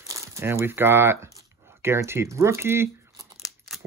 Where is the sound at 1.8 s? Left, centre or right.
Right.